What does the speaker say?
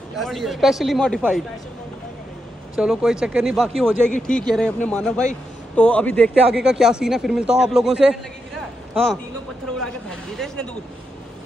Specially modified. चलो कोई चक्कर नहीं, बाकी हो जाएगी ठीक है। रहे अपने मानव भाई। तो अभी देखते हैं आगे का क्या सीन है, फिर मिलता हूँ आप लोगों से। हाँ तीनों पत्थर उड़ा के फेंक दिए थे इसने दूर।